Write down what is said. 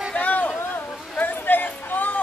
Go! First day of school!